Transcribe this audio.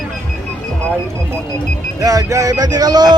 জয় জয়, বেঁচে গেল।